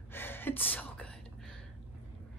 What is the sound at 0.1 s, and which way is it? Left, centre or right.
Gasp, centre.